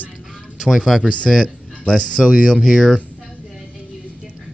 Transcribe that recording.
25% less sodium here.